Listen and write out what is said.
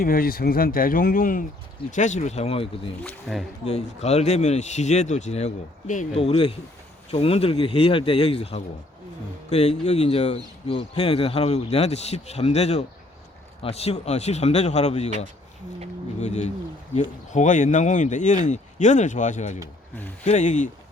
현재 성산 대종중 제실로 사용하고 있거든요. 네. 이제 가을 되면 시제도 지내고 네. 또 우리가 종문들끼리 회의할 때 여기서 하고 그래 여기 이제 요 평양에 할아버지 내한테 13대조 13대조 할아버지가 그 이제 호가 연남공인데 이런 연을 좋아하셔가지고 그래 여기.